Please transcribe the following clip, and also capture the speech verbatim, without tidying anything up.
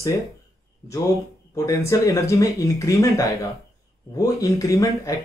से जो potential energy में इंक्रीमेंट आएगा वो इंक्रीमेंट।